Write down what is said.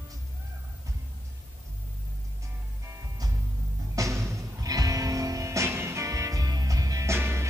(no speech)